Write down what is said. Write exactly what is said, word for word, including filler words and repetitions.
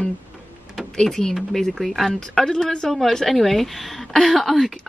eighteen basically, and I just love it so much. Anyway, I